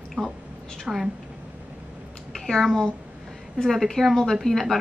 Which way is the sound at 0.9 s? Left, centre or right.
Centre.